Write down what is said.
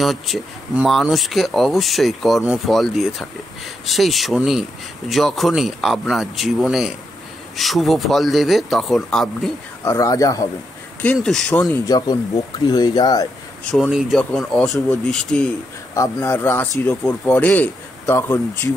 হচ্ছে মানুষকে অবশ্যই কর্মফল দিয়ে থাকে। সেই শনি যখনই আপনার জীবনে শুভ ফল দেবে তখন আপনি রাজা হবেন। কিন্তু শনি যখন বক্রি হয়ে যায়, শনি যখন অশুভ দৃষ্টি আপনার রাশির ওপর পড়ে, তখন জীবন।